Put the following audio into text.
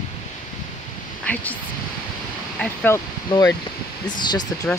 I felt, Lord, this is just a dress.